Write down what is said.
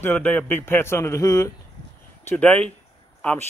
The other day of Big Pat's Under the Hood. Today, I'm